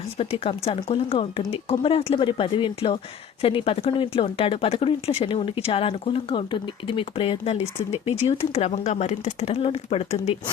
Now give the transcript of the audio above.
బృహస్పతి యొక్క అంశం అనుకూలంగా ఉంటుంది. కుంభరాశిలో మరి 10 ఇంట్లో శని 11 ఇంట్లో ఉంటాడు. 11 ఇంట్లో శని ఉనికి చాలా అనుకూలంగా ఉంటుంది. ఇది మీకు ప్రయోజనాలు ఇస్తుంది. మీ జీవితం క్రమంగా మరింత స్థిరంలోనికి పడుతుంది.